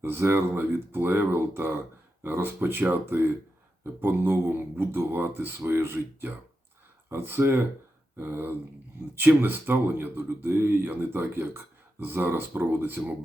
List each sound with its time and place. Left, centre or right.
0.0 s speech: right